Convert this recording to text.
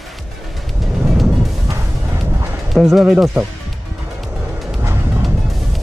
Ten z lewej dostał.